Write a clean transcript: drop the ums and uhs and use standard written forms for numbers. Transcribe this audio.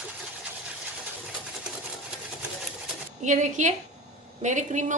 ये देखिए मेरी क्रीम में।